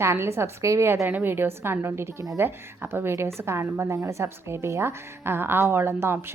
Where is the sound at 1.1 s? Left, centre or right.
Right.